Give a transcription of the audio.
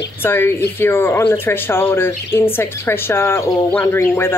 So if you're on the threshold of insect pressure or wondering whether